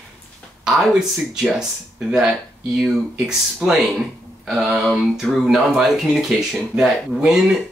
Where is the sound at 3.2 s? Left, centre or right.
Centre.